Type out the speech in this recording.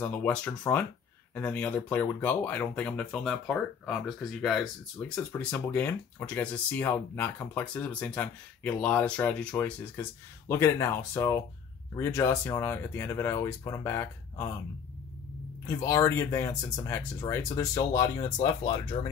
On the Western Front, and then the other player would go. I don't think I'm going to film that part, just because you guys, it's like I said, it's a pretty simple game. I want you guys to see how not complex it is, but at the same time, you get a lot of strategy choices, because look at it now. So readjust, you know, and at the end of it, I always put them back. You've already advanced in some hexes, right? So there's still a lot of units left, a lot of German